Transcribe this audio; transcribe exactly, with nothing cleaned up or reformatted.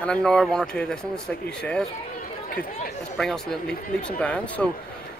And another one or two additions, like you said, could bring us leaps and bounds. So.